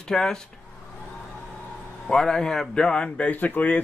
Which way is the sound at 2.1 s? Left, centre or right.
Centre.